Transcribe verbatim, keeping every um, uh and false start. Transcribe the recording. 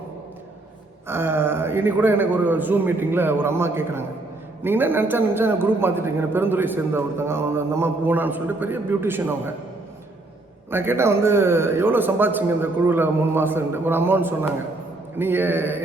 ஆஹ் இன்னைக்கு கூட எனக்கு ஒரு ஜூம் மீட்டிங்கில் ஒரு அம்மா கேட்குறாங்க, நீங்கள் என்ன நினச்சா நினச்சா குரூப் மாற்றிட்டீங்க. பெருந்துறை சேர்ந்த ஒருத்தங்க, அவங்க அந்த அம்மா போனான்னு சொல்லிட்டு பெரிய பியூட்டிஷியன் அவங்க. நான் கேட்டேன் வந்து எவ்வளோ சம்பாதிச்சிங்க இந்த குழுவில் மூணு மாதம்? ஒரு அமௌண்ட் சொன்னாங்க. நீங்கள்.